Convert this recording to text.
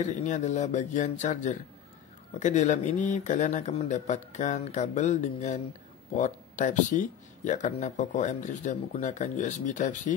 Ini adalah bagian charger. Oke, di dalam ini kalian akan mendapatkan kabel dengan port Type-C ya, karena Poco M3 sudah menggunakan USB Type-C.